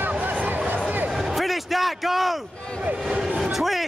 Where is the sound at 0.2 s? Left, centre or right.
Right.